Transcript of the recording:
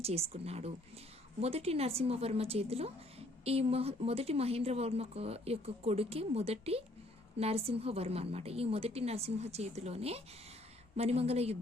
చేసుకున్నాడు. మొదటి నరసింహవర్మ చేతిలో ఈ మొదటి మహేంద్రవర్మ యొక్క కొడుకే మొదటి నరసింహవర్మ అనమాట. ఈ మొదటి నరసింహ చేతిలోనే మణిమంగళ